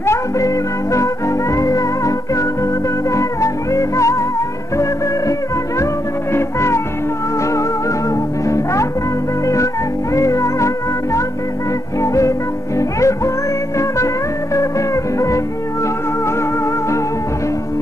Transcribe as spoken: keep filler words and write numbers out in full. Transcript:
La prima cosa bella che ho avuto dalla vita è il tuo sorriso giovane che sei tu. Tra gli alberi una stella, la notte s'è schiarita, il cuore innamorato sempre più.